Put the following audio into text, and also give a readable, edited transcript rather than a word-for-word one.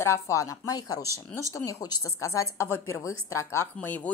Сарафана. Мои хорошие, ну что мне хочется сказать о во-первых строках моего